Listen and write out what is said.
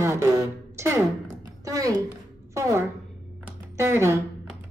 2, 3, 4, 30.